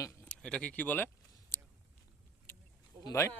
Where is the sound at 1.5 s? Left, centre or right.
Left.